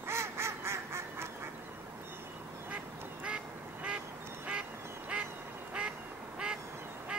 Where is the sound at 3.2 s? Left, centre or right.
Centre.